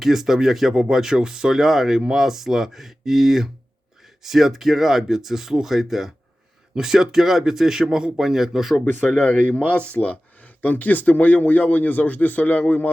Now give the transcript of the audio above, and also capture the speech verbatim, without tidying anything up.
Танкістів, як я побачив, соляри, масла і сітки рабіці. Слухайте. Ну, сітки рабіці я ще можу понять, но щоб соляри і масло. Танкісти в моєму уявленні завжди соляру і масло.